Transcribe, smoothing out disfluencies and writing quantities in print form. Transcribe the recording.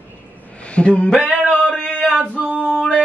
Ndi humbela uri a dzule.